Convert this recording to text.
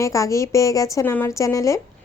আগেই পেয়ে গেছেন আমার চ্যানেলে।